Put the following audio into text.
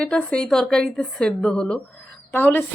এটা সেই তরকারিতে সেদ্ধ হলো। তাহলে।